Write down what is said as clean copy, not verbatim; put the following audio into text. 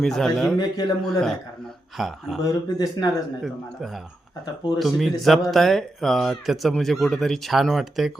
आता झालं. हे मी केलं, मुलं नाही करणार आणि बहुरूपी दिसणारच नाही तुम्हाला. आता पोरं तुम्ही शिकले. जपताय, त्याचं म्हणजे कुठंतरी छान वाटतंय.